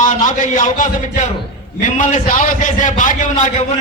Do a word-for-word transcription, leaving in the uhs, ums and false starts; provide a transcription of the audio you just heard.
నాకు ఈ అవకాశం ఇచ్చారు. మిమ్మల్ని సేవ చేసే భాగ్యం నాకు.